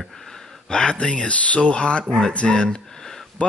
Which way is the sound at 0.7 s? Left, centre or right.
Centre.